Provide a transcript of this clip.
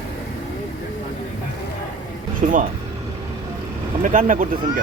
সুরমা, আপনি কান্না করতেছেন কেন?